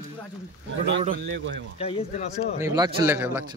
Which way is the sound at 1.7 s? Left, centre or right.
Centre.